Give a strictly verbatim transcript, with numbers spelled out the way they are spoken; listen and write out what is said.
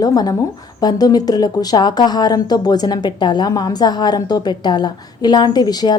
మనము బంధుమిత్రులకు శాకాహారంతో భోజనం పెట్టాలా, మాంసాహారంతో పెట్టాలా, ఇలాంటి విషయాలు.